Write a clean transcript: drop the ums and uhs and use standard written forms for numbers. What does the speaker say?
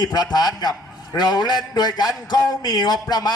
พระธาตุครับ เราเล่นด้วยกันเขามีงบประมาณ